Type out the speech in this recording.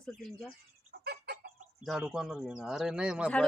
त्यांच्या. झाडू कोणावर घेऊन? अरे नाही. झाडू.